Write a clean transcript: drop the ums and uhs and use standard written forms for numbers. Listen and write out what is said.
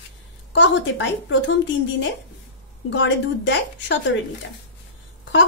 ক হতে পাই প্রথম 3 দিনে গড়ে দুধ দেয় 17 লিটার। খ।